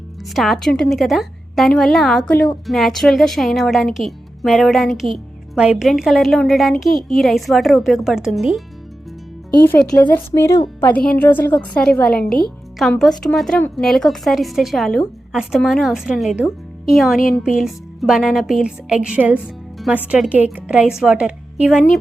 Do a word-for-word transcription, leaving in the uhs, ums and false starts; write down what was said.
Starch ఉంటుంది కదా, దానివల్ల ఆకులు న్యాచురల్గా షైన్ అవ్వడానికి, మెరవడానికి, వైబ్రెంట్ కలర్లో ఉండడానికి ఈ రైస్ వాటర్ ఉపయోగపడుతుంది. ఈ ఫెర్టిలైజర్స్ మీరు పదిహేను రోజులకు ఒకసారి ఇవ్వాలండి. కంపోస్ట్ మాత్రం నెలకు ఒకసారి ఇస్తే చాలు, అస్తమానం అవసరం లేదు. ఈ onion peels, banana peels, egg shells, mustard cake, rice water ఇవన్నీ.